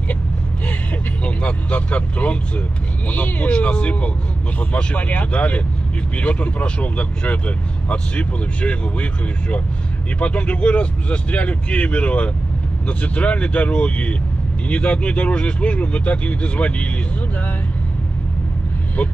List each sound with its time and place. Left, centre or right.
1.2 s speech: left